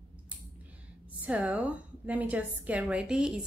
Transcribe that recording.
So let me just get ready. It's